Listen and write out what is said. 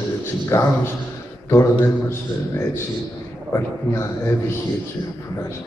Τσιγκάνους, τώρα δεν είμαστε έτσι. Υπάρχει μια έβυχη έτσι φράση.